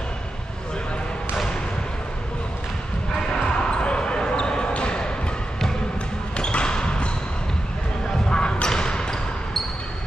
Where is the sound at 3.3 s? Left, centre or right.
Left.